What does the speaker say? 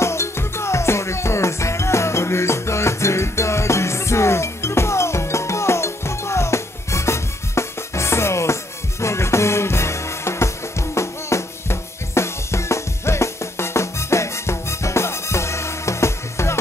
21st, and it's 1996. South, Bugaboo.